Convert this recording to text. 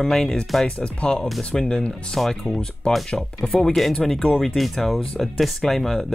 Romain is based as part of the Swindon Cycles bike shop. Before we get into any gory details, a disclaimer.